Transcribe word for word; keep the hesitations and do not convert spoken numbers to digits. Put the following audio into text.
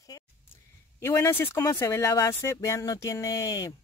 Y bueno, así es como se ve la base. Vean, no tiene.